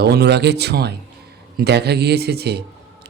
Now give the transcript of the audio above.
অনুরাগের ছোঁয়ায় দেখা গিয়েছে যে।